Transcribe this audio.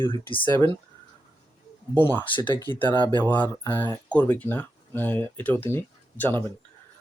57 বোমা, সেটা কি তারা ব্যবহার করবে কিনা, এটাও তিনি জানাবেন।